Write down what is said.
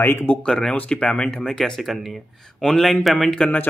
Bike book कर रहे हैं उसकी पेमेंट हमें कैसे करनी है। ऑनलाइन पेमेंट करना।